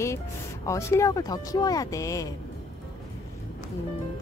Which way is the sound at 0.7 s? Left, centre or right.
Centre.